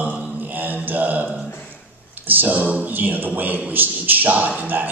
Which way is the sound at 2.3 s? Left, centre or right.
Right.